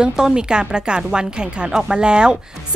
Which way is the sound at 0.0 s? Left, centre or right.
Centre.